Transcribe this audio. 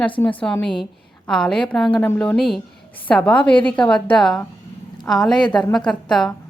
నరసింహస్వామి ఆలయ ప్రాంగణంలోని సభా వేదిక వద్ద ఆలయ ధర్మకర్త.